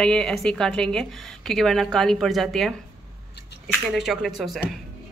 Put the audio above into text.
ये ऐसे ही काट लेंगे क्योंकि वरना काली पड़ जाती है। इसके अंदर चॉकलेट सॉस है।